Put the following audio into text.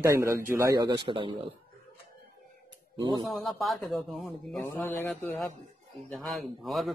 Time रहल, जुलाई अगस्त का time रहल। वो सब मतलब पार कर जाते हूँ, लेकिन कौनो जगह तो है जहाँ भंवर में।